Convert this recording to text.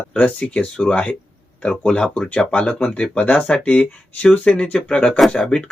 रस्सीखेच सुरू आहे. तर कोल्हापूरच्या पालकमंत्री पदासाठी शिवसेनेचे प्रकाश आबिटकर.